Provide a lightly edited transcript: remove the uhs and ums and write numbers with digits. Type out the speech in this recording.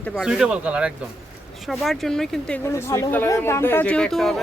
Suitable colour একদম। সবার জন্যই কিন্তু এগুলো ভালো হবে। দামটা যেহেতু।